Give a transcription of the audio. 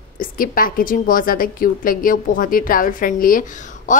इसकी पैकेजिंग बहुत ज़्यादा क्यूट लगी है और बहुत ही ट्रैवल फ्रेंडली है। और